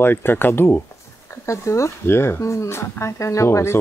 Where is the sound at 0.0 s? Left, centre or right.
Left.